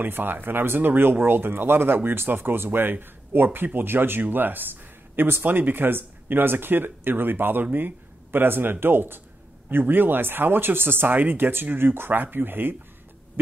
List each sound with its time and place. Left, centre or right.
0.0 s speech: right